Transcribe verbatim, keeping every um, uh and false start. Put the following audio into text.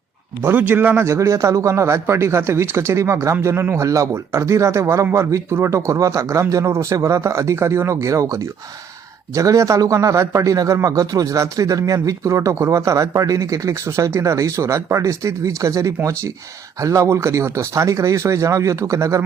ભરૂચ જિલ્લાના ઝઘડિયા તાલુકાના રાજપારડી ખાતે વીજ કચેરીમાં ગ્રામજનોનું હલ્લાબોલ. અડધી રાતે વારંવાર વીજ પુરવઠો ખોરવાતા ગ્રામજનો રોષે ભરાતા અધિકારીઓનો ઘેરાવ કર્યો. ઝઘડિયા તાલુકાના રાજપારડી નગરમાં ગતરોજ રાત્રિ દરમિયાન વીજ પુરવઠો ખોરવાતા રાજપારડીની કેટલીક સોસાયટીના રહીશો રાજપારડી સ્થિત વીજ કચેરી પહોંચી હલ્લાબોલ કર્યો હતો. સ્થાનિક રહીશોએ જણાવ્યું હતું કે નગરમાં.